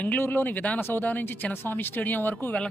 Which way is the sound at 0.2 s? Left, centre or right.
Left.